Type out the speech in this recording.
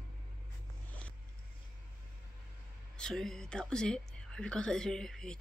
So that was it. I hope you guys liked this video. If you